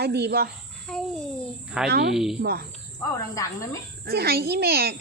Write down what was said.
ายดีบ่ ขายดี บ่ เว้าดังๆ ได้ไหม สิให้อีแม่